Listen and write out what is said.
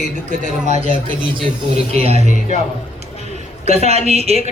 दुःख तर माझ्या कधीचे पोरके आहे. कसानी एक.